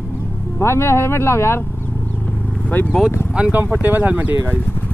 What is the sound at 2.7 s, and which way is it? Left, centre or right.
Speech, left.